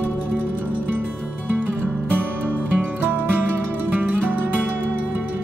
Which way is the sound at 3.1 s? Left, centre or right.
Right.